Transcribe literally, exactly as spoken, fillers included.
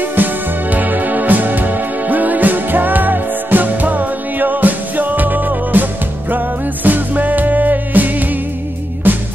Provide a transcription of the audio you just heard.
Will you cast upon your shore promises made?